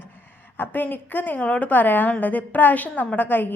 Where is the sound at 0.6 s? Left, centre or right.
Left.